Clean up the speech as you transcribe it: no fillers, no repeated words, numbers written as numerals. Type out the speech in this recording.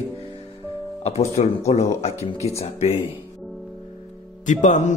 Apostle miqo lo akimiki tsa pe. Tipa.